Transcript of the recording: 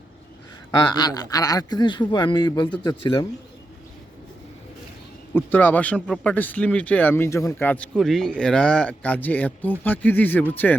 আর আরেকটা জিনিস ফুপু আমি বলতে চাচ্ছিলাম, উত্তর আবাসন প্রপার্টিস লিমিটে আমি যখন কাজ করি, এরা কাজে এত ফাঁকি দিয়েছে, বুঝছেন?